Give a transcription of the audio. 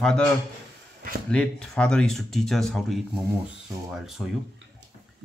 Late father used to teach us how to eat momos, so I'll show you.